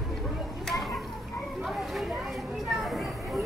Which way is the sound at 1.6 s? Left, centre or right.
Centre.